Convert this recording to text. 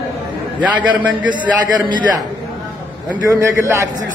የሀገር መንግስት፣ የሀገር ሚዲያ እንዲሁም የግል አክቲቪስት።